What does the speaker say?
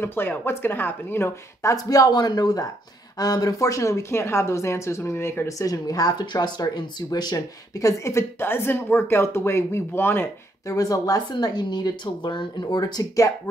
Going to play out? What's going to happen? You know, we all want to know that. But unfortunately, we can't have those answers when we make our decision. We have to trust our intuition, because if it doesn't work out the way we want it, there was a lesson that you needed to learn in order to get